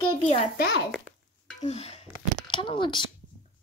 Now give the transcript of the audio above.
Gonna be our bed. Kind of looks.